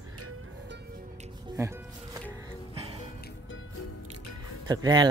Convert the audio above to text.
Thực ra.